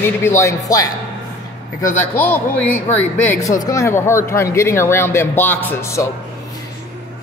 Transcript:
Need to be laying flat because that claw really ain't very big, so it's going to have a hard time getting around them boxes. So.